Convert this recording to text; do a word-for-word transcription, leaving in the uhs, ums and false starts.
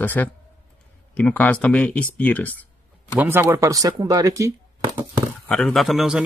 Tá certo? Que no caso também é espiras. Vamos agora para o secundário aqui, para ajudar também os amigos.